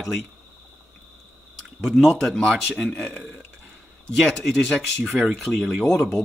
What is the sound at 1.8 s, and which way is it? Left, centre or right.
Speech, centre.